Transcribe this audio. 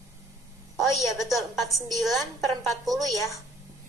Oh iya betul, 49 per 40 ya.